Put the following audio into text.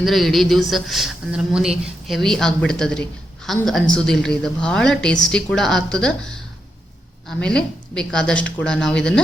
ಅಂದ್ರೆ ಇಡೀ ದಿವಸ ಅಂದ್ರೆ ಮುನಿ ಹೆವಿ ಆಗಿಬಿಡ್ತದೆ ರೀ. ಹಂಗೆ ಅನ್ಸೋದಿಲ್ಲ ರೀ, ಇದು ಭಾಳ ಟೇಸ್ಟಿ ಕೂಡ ಆಗ್ತದೆ. ಆಮೇಲೆ ಬೇಕಾದಷ್ಟು ಕೂಡ ನಾವು ಇದನ್ನು.